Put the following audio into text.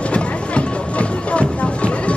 サンシャイン60通りの。